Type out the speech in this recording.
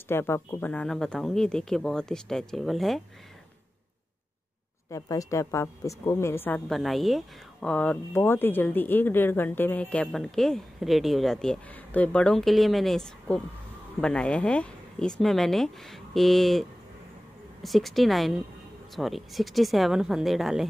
Step आपको बनाना बताऊंगी। देखिए बहुत ही स्ट्रेचेबल है। Step by step आप इसको मेरे साथ बनाइए और बहुत ही जल्दी 1-1.5 घंटे में कैप बनके रेडी हो जाती है। तो ये बड़ों के लिए मैंने इसको बनाया है। इसमें मैंने ये 67 फंदे डाले।